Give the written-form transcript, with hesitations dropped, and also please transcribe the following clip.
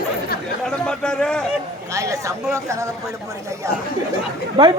எல்லாரும் மாட்டாரு. காலையில சம்பளம் தராத போயிட போறீங்க ஐயா.